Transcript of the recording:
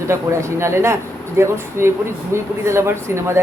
করে আসি, নাহলে না যদি এখন শুয়ে পড়ি ঘুমিয়ে পড়ি তাহলে আবার সিনেমা।